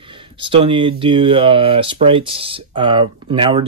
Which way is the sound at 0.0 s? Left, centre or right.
Centre.